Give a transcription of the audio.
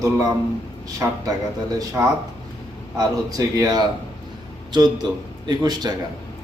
ধরলাম 60 টাকা, তাহলে 7 আর হচ্ছে গিয়া 14, 21 টাকা।